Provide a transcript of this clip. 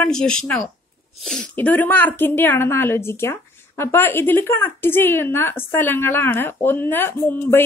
Confusion ആവും. ഇതൊരു മാർക്കിന്റെ ആണെന്ന് ആലോചിക്കുക. അപ്പൊ ഇതിൽ കണക്ട് ചെയ്യുന്ന സ്ഥലങ്ങളാണ് ഒന്ന് മുംബൈ.